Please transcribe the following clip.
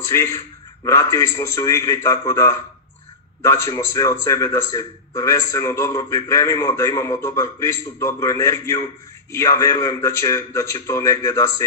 Svih. Vratili smo se u igri, tako da daćemo sve od sebe da se prvenstveno dobro pripremimo, da imamo dobar pristup, dobru energiju i ja verujem da će to negde da se